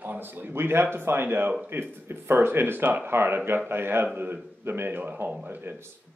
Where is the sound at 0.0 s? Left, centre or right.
Right.